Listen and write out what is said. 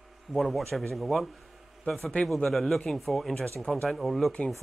want to watch every single one. But for people that are looking for interesting content or looking